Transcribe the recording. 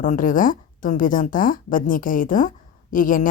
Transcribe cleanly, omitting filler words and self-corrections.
ನೋಡ್ರಿ ಈಗ ತುಂಬಿದಂಥ ಬದ್ನಿಕಾಯಿ ಇದು. ಈಗ ಎಣ್ಣೆ.